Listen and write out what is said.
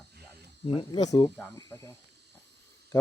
อืมก็สูบ